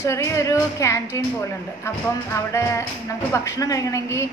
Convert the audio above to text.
ചെറിയൊരു ക്യാൻറ്റീൻ പോലുണ്ട്. അപ്പം അവിടെ നമുക്ക് ഭക്ഷണം കഴിക്കണമെങ്കിൽ.